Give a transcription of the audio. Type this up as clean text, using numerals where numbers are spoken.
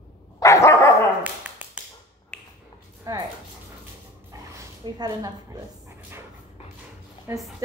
All right. We've had enough of this. This